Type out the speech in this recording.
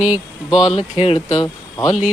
Ball खेळतं.